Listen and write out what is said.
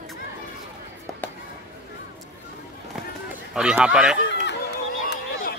और यहाँ पर।